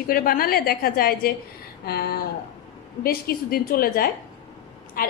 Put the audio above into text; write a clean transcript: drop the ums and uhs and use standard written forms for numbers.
করে বানালে দেখা যায় যে বেশ কিছুদিন চলে যায়। আর